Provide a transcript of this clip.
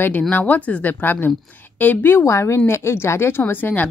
Wedding. Now what is the problem? Ebi ware nnɛ agya adeɛ kyɛ wɔn bɛsɛ anya.